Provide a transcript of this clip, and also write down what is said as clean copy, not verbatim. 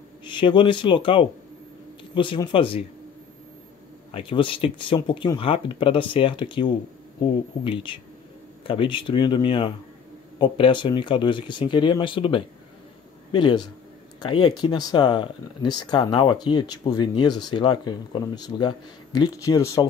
Chegou nesse local, o que vocês vão fazer? Aqui vocês têm que ser um pouquinho rápido para dar certo aqui o glitch. Acabei destruindo a minha Oppressor MK2 aqui sem querer, mas tudo bem. Beleza. Caí aqui nesse canal aqui, tipo Veneza, sei lá qual é o nome desse lugar. Glitch dinheiro solo.